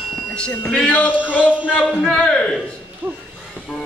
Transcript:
להיות קוף מהפנט!